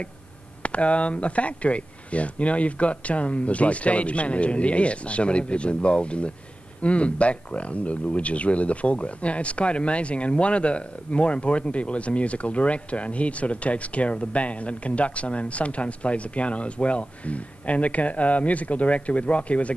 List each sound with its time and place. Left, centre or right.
0.6 s speech: left